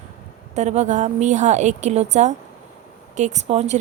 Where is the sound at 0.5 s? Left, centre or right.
Right.